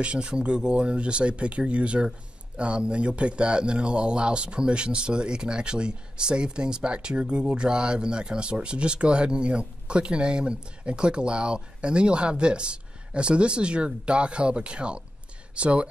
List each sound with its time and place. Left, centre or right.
0.0 s speech: centre